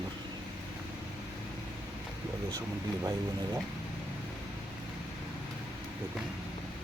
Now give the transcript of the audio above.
প্রিয় দর্শক মণ্ডলী, ভাই বোনেরা, দেখুন।